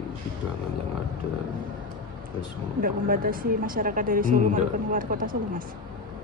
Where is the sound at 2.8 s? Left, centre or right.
Right.